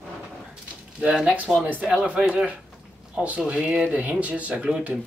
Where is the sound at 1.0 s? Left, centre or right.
Centre.